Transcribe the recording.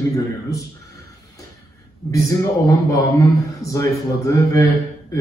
Görüyoruz. Bizimle olan bağının zayıfladığı ve